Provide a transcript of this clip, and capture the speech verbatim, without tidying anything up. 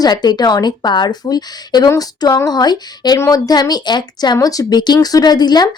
যাতে এটা অনেক পাওয়ারফুল এবং স্ট্রং হয়। এর মধ্যে আমি এক চামচ বেকিং সোডা দিলাম।